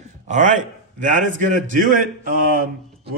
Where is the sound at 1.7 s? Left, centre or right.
Right.